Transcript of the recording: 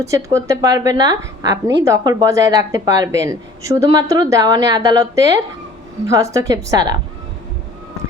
উচ্ছেদ করতে পারবে না, আপনি দখল বজায় রাখতে পারবেন, শুধুমাত্র দেওয়ানি আদালতের হস্তক্ষেপ ছাড়া।